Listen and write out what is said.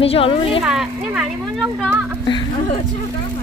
Mình rõ luôn đi. Nhưng mà đi muốn lông đó.